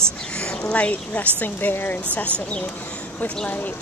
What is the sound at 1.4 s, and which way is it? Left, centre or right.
Speech, left.